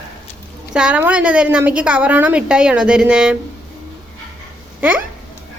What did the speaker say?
സാറമോൾ എന്നാ തരുന്നത്? അമ്മയ്ക്ക് കവറാണോ മിഠായിയാണോ തരുന്നേ? ഏ?